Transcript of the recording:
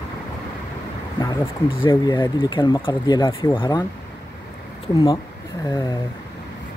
نعرفكم الزاوية هذه اللي كان المقر ديالها في وهران، ثم.